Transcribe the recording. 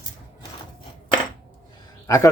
আকার।